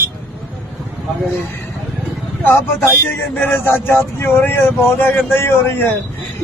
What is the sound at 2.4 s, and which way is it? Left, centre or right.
Speech, left.